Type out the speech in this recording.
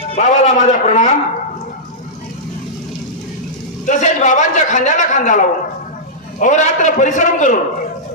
बाबाला माझा प्रणाम. तसेच बाबांच्या खांद्याला खांदा लावून अहोरात्र परिश्रम करून.